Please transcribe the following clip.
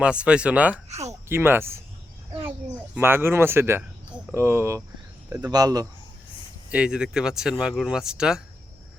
মাছ পাইছো না? কি মাছ? মাগুর মাছ এটা। ও, তাই তো ভালো। এই যে দেখতে পাচ্ছেন মাগুর মাছটা।